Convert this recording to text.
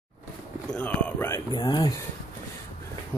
All right, guys.